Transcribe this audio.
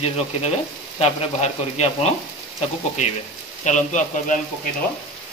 ରଖିଦେବେ, ତାପରେ ବାହାର କରିକି ଆପଣ ତାକୁ ପକାଇବେ। ଚାଲନ୍ତୁ, ଆକୁ ଏବେ ଆମେ ପକାଇଦେବା।